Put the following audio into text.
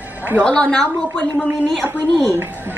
Ya Allah, nama pun 5 minit apa ni?